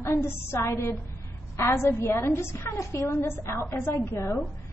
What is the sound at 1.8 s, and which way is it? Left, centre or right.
A woman's voice, left.